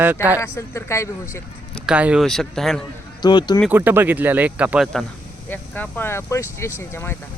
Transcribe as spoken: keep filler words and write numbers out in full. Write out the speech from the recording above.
काय असेल तर काय बी होऊ शकतं. काय होऊ शकतं आहे ना. तू तुम्ही कुठं बघितलेलं एक्का पळताना? एका प पोलीस स्टेशनच्या मैदानात.